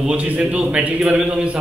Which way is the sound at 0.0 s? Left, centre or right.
Centre.